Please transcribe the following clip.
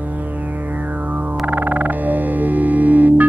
(no speech)